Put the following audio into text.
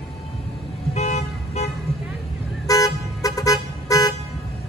(no speech)